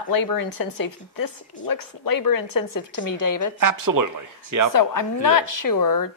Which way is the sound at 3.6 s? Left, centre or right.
Right.